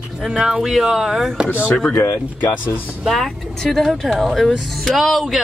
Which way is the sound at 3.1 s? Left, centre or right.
Centre.